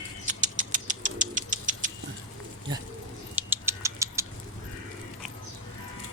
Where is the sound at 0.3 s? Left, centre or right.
Right.